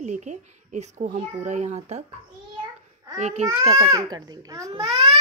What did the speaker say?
लेके इसको हम पूरा यहाँ तक 1 इंच का कटिंग कर देंगे इसको।